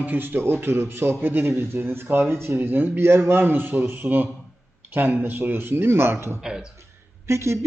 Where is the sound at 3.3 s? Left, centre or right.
Right.